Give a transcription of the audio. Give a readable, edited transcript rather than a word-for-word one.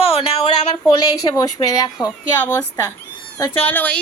না ওরা আমার কোলে এসে বসবে, দেখো কি অবস্থা। তো চলো এই।